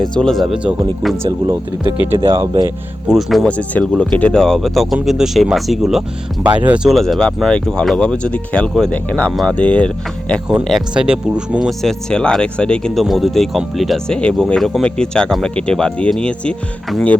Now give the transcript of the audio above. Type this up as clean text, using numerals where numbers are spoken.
চলে যাবে। যখনই কুইন সেলগুলো অতিরিক্ত কেটে দেওয়া হবে, পুরুষ মৌমাছির সেলগুলো কেটে দেওয়া হবে, তখন কিন্তু সেই মাছিগুলো বাইরে হয়ে চলে যাবে। আপনারা একটু ভালোভাবে যদি খেয়াল করে দেখেন, আমাদের এখন এক সাইডে পুরুষ মৌমাছির সেল আর এক সাইডে কিন্তু মধুতেই কমপ্লিট আছে এবং এরকম একটি চাক আমরা কেটে বাদ দিয়ে নিয়েছি।